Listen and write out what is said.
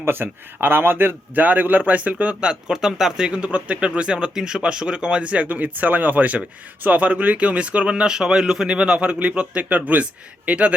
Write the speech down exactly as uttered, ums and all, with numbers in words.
পাচ্ছেন। আর আমাদের যা regular price sell করতাম, তার থেকে কিন্তু প্রত্যেকটা ড্রেসে আমরা তিনশো পাঁচশো করে কমাই দিচ্ছি একদম ইচ্ছালামি অফার হিসেবে। সো অফারগুলি কেউ মিস করবেন না, সবাই লুফে নেবেন অফারগুলি প্রত্যেকটা ড্রেস। এটা।